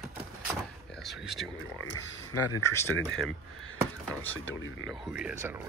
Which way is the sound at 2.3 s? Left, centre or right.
Left.